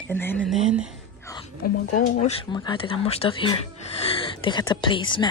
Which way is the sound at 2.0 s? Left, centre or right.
Left.